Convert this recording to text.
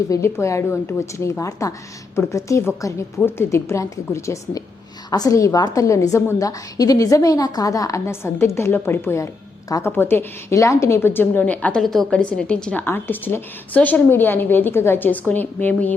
వెళ్ళిపోయాడు అంటూ వచ్చిన ఈ వార్త ఇప్పుడు ప్రతి ఒక్కరిని పూర్తి దిగ్భ్రాంతికి గురిచేసింది. అసలు ఈ వార్తల్లో నిజముందా, ఇది నిజమేనా కాదా అన్న సందిగ్ధంలో పడిపోయారు. కాకపోతే ఇలాంటి నేపథ్యంలోనే అతడితో కలిసి నటించిన ఆర్టిస్టులే సోషల్ మీడియాని వేదికగా చేసుకుని మేము ఈ